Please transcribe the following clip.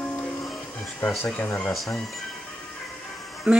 Je pensais qu'il y en avait 5.